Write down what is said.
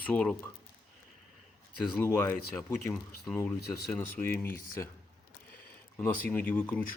40. Це зливається, а потім встановлюється все на своє місце. У нас іноді викручують.